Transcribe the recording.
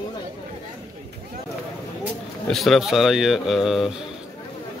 इस तरफ सारा ये।